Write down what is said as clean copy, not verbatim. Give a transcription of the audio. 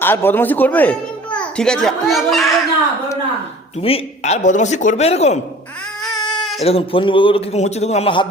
আর বদমাশি করবে? ঠিক আছে, তুমি আর বদমাশি করবে এরকম? এরকম ফোন নিবো কীরকম হচ্ছে দেখুন, আমার হাত।